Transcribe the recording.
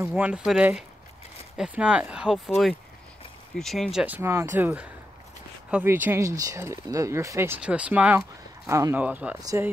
A wonderful day. If not, hopefully you change that smile into, hopefully you change your face to a smile. I don't know what I was about to say.